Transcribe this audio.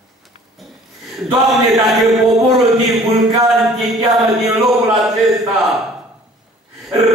Doamne, dacă poporul din Vulcan te cheamă din locul acesta,